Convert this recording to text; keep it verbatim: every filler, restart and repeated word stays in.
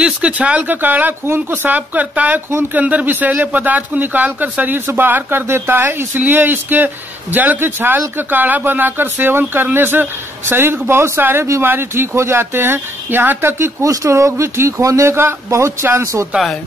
इसके छाल का काढ़ा खून को साफ करता है, खून के अंदर विषैले पदार्थ को निकालकर शरीर से बाहर कर देता है। इसलिए इसके जड़ के छाल का काढ़ा बनाकर सेवन करने से शरीर के बहुत सारे बीमारी ठीक हो जाते हैं, यहाँ तक कि कुष्ठ रोग भी ठीक होने का बहुत चांस होता है।